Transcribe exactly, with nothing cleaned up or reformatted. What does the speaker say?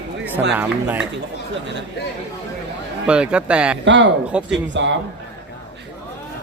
สนามใน ถือว่าครบเครื่องเลยนะ เปิดก็แตก เก้า ครบจริง สาม